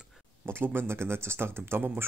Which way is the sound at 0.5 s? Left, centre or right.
Right.